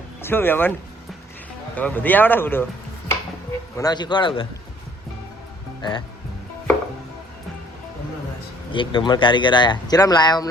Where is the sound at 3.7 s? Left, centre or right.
Centre.